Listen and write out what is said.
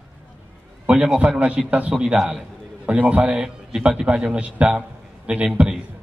Vogliamo fare una città solidale, vogliamo fare di Battipaglia una città delle imprese.